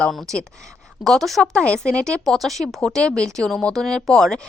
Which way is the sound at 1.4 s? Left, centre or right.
Centre.